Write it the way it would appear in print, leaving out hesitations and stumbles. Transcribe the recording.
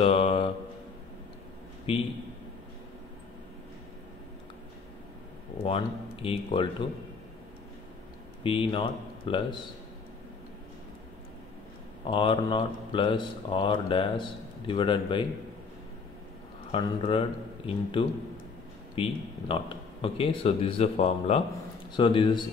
P1 equal to P naught plus R naught plus R dash divided by 100 into P naught. Okay, so this is the formula. So this is